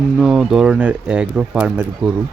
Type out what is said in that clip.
বিভিন্ন ধরনের এগ্রো ফার্মের গরু।